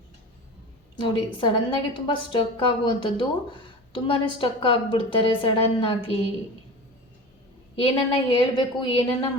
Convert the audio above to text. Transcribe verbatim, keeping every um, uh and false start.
ನೋಡಿ, ಸಡನ್ನಾಗಿ ತುಂಬ ಸ್ಟಕ್ ಆಗುವಂಥದ್ದು, ತುಂಬಾ ಸ್ಟಕ್ ಆಗಿಬಿಡ್ತಾರೆ ಸಡನ್ನಾಗಿ. ಏನನ್ನ ಹೇಳಬೇಕು, ಏನನ್ನ.